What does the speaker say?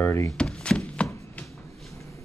Already.